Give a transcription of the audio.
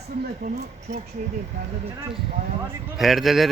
Betonu çok şey değil. Perde dökeceğiz. Bayağı. Perdeleri.